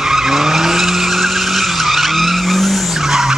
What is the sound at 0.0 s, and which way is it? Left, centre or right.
Vehicle, centre.